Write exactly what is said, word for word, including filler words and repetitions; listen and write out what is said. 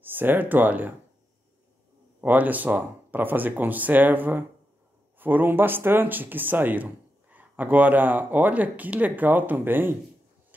Certo? Olha. Olha só, para fazer conserva, foram bastante que saíram. Agora, olha que legal também.